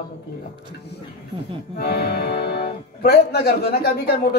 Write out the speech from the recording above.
प्रयत्न करतो ना का मी काय मोठं.